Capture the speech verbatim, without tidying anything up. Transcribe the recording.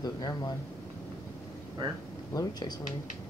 Never mind. Where? Let me check something.